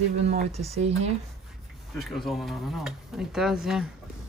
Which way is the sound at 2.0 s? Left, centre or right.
Centre.